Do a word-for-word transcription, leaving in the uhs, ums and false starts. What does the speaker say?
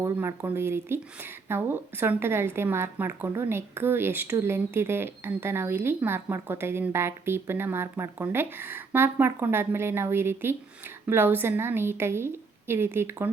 Fold ಮಾಡಿಕೊಂಡು ಈ ರೀತಿ ನಾವು ಸೊಂಟದ ಅಳತೆ ಮಾರ್ಕ್ ಮಾಡಿಕೊಂಡು ನೆಕ್ ಎಷ್ಟು ಲೆಂತ್ ಇದೆ ಅಂತ ನಾವು ಇಲ್ಲಿ ಮಾರ್ಕ್ ಮಾಡ್ಕೋತಾ ಇದ್ದೀನಿ. ಬ್ಯಾಕ್ ಡೀಪನ್ನು ಮಾರ್ಕ್ ಮಾಡಿಕೊಂಡೆ. ಮಾರ್ಕ್ ಮಾಡ್ಕೊಂಡಾದಮೇಲೆ ನಾವು ಈ ರೀತಿ ಬ್ಲೌಸನ್ನು ನೀಟಾಗಿ ಈ ರೀತಿ ಇಟ್ಕೊಂಡು.